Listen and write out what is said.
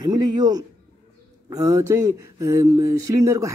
हामीले यो चाहिँ सिलिन्डरको।